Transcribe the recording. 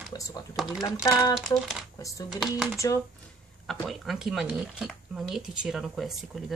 Questo qua tutto brillantato, questo grigio. Ah, poi anche i magneti, magnetici erano questi, quelli da